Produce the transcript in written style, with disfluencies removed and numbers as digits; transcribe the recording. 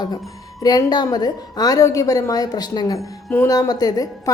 രണ്ടാമത് ആരോഗ്യപരമായ പ്രശ്നങ്ങൾ. മൂന്നാമത്തേത്.